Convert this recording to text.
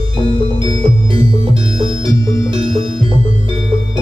(no speech)